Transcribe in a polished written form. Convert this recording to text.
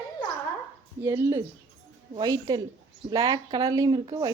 எள்ளு, ஒயிட் எள்ளு, பிளாக் கலர்லேயும் இருக்குது.